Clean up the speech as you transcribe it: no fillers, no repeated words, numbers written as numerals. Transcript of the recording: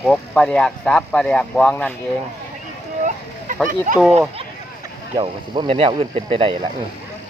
กบปลาแดกสับปลาแดกบองนั่นเอง ผักอีตู เดี๋ยวก็สิบ่แม่นแนวอื่นเป็นไปได้ละ